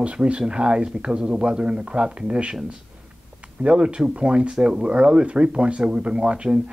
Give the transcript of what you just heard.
Most recent highs because of the weather and the crop conditions. The other 2 points that, or other 3 points that we've been watching.